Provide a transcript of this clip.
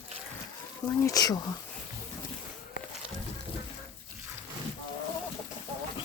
Ну нічого.